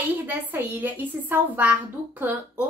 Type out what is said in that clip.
Sair dessa ilha e se salvar do clã.